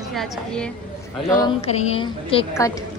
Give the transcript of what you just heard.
आ चुकी है, तो हम करेंगे केक कट।